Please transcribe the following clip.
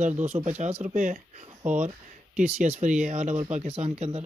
250 रुपये है और TCS free है ऑल ओवर पाकिस्तान के अंदर।